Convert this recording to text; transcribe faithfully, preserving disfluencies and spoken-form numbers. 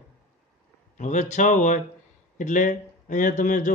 હવે છ હોય એટલે અહીંયા તમે જો.